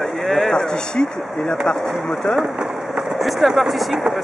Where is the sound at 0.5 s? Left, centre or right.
Centre.